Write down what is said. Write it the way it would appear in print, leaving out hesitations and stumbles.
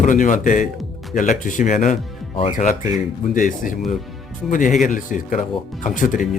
프로님한테 연락 주시면은 저 같은 문제 있으신 분들 충분히 해결할 수 있을 거라고 강추드립니다.